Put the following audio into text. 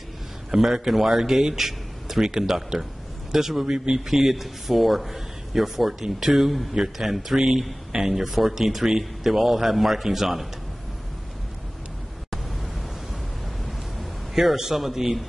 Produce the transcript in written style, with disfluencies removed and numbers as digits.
American wire gauge, 3 conductor. This will be repeated for your 14-2, your 10-3, and your 14-3. They will all have markings on it. Here are some of the